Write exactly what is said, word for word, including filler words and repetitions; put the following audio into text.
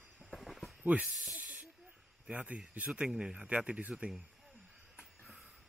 Wis, hati-hati di syuting nih, hati-hati di syuting.